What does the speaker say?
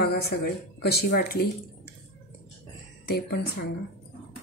बघा सगळे कशी वाटली ते पण सांगा.